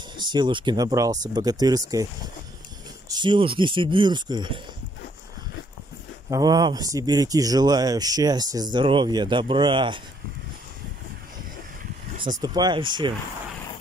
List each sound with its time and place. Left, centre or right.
0.2 s speech: centre
3.1 s speech: centre
6.3 s speech: centre
12.4 s speech: centre